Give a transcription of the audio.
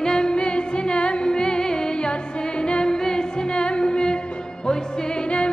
Sinem mi, sinem mi, yar sinem mi, sinem mi, oy sinem.